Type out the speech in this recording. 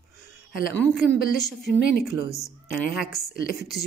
هلا ممكن نبلشها في main clause، يعني عكس ال if بتيجي.